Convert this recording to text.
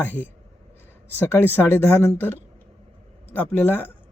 आहे. सकाळी 10:30 नंतर आपल्याला.